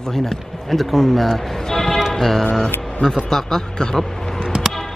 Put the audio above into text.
هنا عندكم منفذ طاقة كهرب.